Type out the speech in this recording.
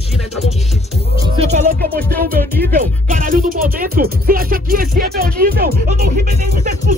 Você falou que eu mostrei o meu nível, caralho, no momento. Você acha que esse é meu nível? Eu não rimei nem os 10%.